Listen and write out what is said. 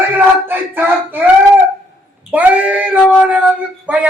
நாட்டை சார்ந்த பைரவன் எனது பெயர்.